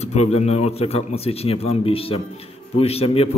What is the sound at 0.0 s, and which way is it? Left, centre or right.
A man's voice, left.